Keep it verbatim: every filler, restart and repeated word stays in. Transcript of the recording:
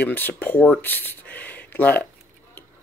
Supports.